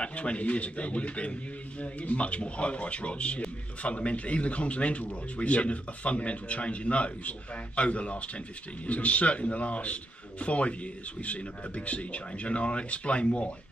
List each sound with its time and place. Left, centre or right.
0.0 s speech: left